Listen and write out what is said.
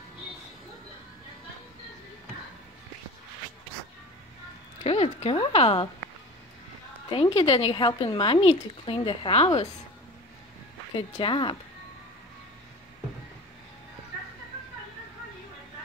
Good girl. Thank you that you're helping mommy to clean the house. Good job.